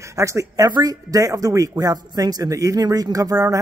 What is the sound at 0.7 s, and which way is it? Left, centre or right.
Speech, right.